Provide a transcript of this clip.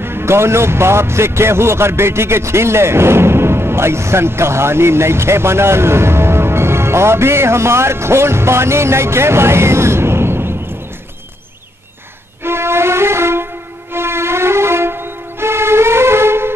कोनो बाप से केहू अगर बेटी के छीन ले, ऐसन कहानी नइखे बनल। अभी हमार खून पानी नइखे भइल।